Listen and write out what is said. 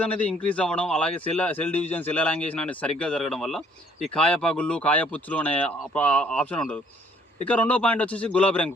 అనేది ఇంక్రీజ్ అవ్వడం, అలాగే cell division, cell elongation అనేది సరిగ్గా జరగడం వల్ల ఈ కాయ పగుళ్ళు, కాయ పుచ్చులు అనే ఆప్షన్ ఉండదు. ఇక రెండో పాయింట్ వచ్చేసి గులాబీ రంగు.